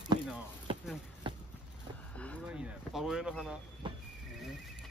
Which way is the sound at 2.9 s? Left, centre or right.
Centre.